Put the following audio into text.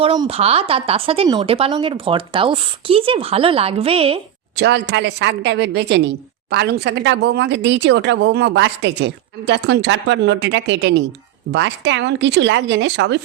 গরম ভাত আর তার সাথে নোটে পালংয়ের ভর্তা, উফ কি যে ভালো লাগবে। চল তাহলে শাকটা এবার বেছে নিই। পালং শাকটা বৌমাকে দিয়েছি, ওটা বৌমা বাছতেছে। আমি তখন ঝটপট নোটেটা কেটে নিই। বাছতে এমন কিছু লাগছে না, সবই।